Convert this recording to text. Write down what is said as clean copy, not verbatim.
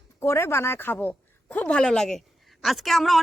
করে বানায় খাবো, খুব ভালো লাগে। আজকে আমরা।